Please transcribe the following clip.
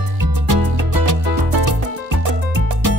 (no speech)